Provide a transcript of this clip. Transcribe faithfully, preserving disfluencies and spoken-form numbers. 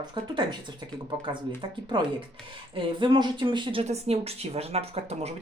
Na przykład tutaj mi się coś takiego pokazuje, taki projekt. Y, Wy możecie myśleć, że to jest nieuczciwe, że na przykład to może być